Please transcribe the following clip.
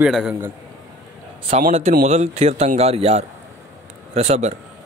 பீடகங்கள். சமணத்தின் முதல் தீர்த்தங்கார் யார்? ரிஷபர்.